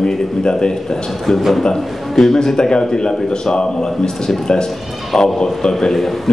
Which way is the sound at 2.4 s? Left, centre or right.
Centre.